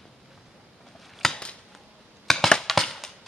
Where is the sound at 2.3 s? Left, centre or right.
Centre.